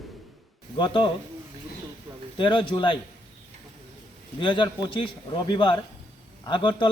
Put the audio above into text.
গত 13 জুলাই 2025 রবিবার আগরতলা।